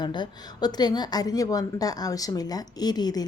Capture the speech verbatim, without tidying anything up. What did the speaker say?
ഒത്തിരി അങ്ങ് അരിഞ്ഞു പോകേണ്ട ആവശ്യമില്ല. ഈ രീതിയിൽ.